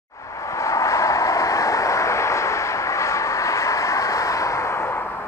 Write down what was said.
(no speech)